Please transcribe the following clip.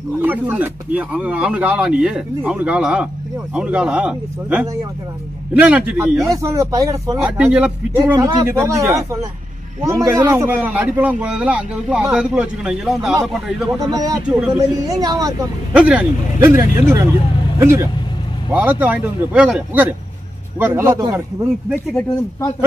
நீ எந்த ஊருன்னு? நீ அவனுக்கு ஆளா? நீ அவனுக்கு ஆளா? அவனுக்கு ஆளா? என்ன நினைச்சிட்டு இருக்கீங்க? அட்டிங்க எல்லாம் பிச்சு கூட பிச்சுங்க தெரிஞ்சுக்க. உங்க இதெல்லாம் உங்க நடிப்பெல்லாம் உங்க இதெல்லாம் அங்க இதுக்குள்ள அந்த இதுக்குள்ள வச்சுக்கணும். இங்கெல்லாம் வந்து அதை பண்ற இதை பண்ற பிச்சு கூட. எந்திரியா நீ, எந்திரியா நீ, எந்திரியா நீ, எந்திரியா. வளத்தை வாங்கிட்டு வந்து போய் உட்காரியா, உட்காரியா, உட்காரு, எல்லாத்தையும் உட்காரு. பேச்சு கட்டு வந்து.